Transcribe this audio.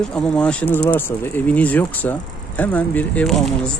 Ama maaşınız varsa ve eviniz yoksa hemen bir ev almanızı